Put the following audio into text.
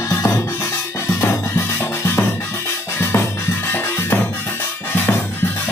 (no speech)